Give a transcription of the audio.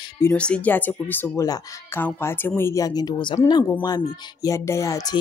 Bino sijja ate kubisobola, kankwatemu eryange. Ndowooza munnange omwami yaddayo ate.